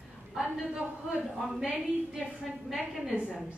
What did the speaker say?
Under the hood are many different mechanisms.